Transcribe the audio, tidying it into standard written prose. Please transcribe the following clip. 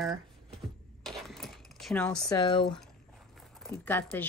Can also, you've got the